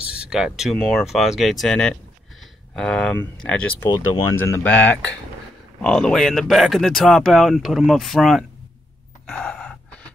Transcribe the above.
It's got two more Fosgates in it. I just pulled the ones in the back, all the way in the back and the top out, and put them up front.